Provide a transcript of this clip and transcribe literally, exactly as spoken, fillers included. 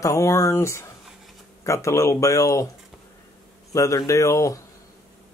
The horns, got the little bell leather deal.